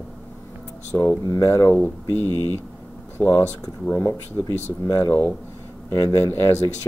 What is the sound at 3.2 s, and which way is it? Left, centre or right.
Speech, centre.